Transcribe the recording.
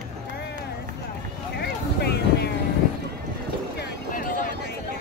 Hairspray in there.